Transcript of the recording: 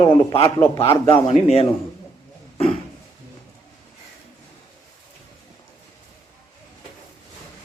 రెండు పాటలు పాడదామని నేను.